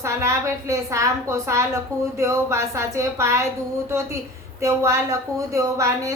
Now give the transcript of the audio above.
भेटले. साम कोसा लखू देवबासाचे पाय धुत होती. तेव्हा लखू देवबाने.